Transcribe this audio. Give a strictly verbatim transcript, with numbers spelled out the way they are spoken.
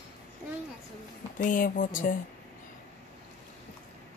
Be able to.